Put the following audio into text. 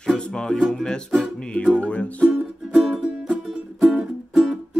If you're smart, you'll mess with me or else.